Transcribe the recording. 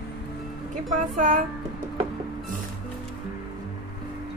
¿Qué pasa?